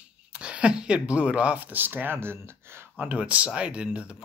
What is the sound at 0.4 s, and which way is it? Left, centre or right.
Speech, right.